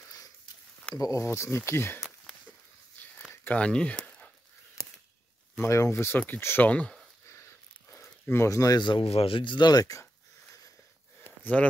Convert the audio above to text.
Bo owocniki kani mają wysoki trzon i można je zauważyć z daleka. Zaraz.